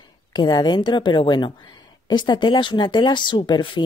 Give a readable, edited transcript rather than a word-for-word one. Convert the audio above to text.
Queda dentro, pero bueno, esta tela es una tela súper fina.